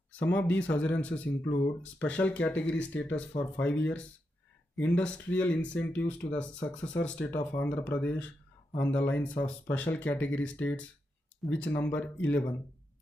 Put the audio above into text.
Some of these assurances include special category status for 5 years, industrial incentives to the successor state of Andhra Pradesh on the lines of special category states, which number 11.